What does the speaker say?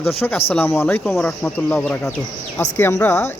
দর্শক, আসসালামু আলাইকুম রহমতুল্লাহ বরাকাতু। আজকে আমরা